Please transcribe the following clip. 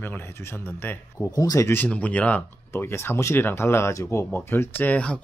설명을 해주셨는데, 그 공사해 주시는 분이랑 또 이게 사무실이랑 달라가지고 뭐 결제하고.